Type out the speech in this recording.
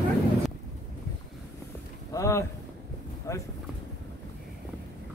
아.